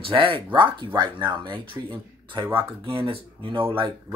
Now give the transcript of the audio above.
Jag Rocky right now, man. He treating Tay Roc again as, you know, like